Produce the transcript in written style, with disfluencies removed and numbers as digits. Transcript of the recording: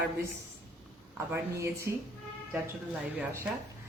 Service আবার নিয়েছি, যার জন্য লাইভে আসা।